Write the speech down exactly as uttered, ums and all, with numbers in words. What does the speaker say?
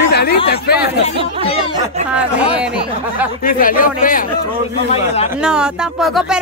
Saliste fea. A ver. Y salió fea. No, tampoco, pero.